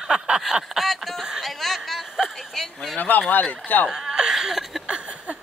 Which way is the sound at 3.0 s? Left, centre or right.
Left.